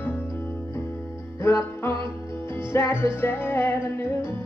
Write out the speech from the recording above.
Up on Cypress Avenue.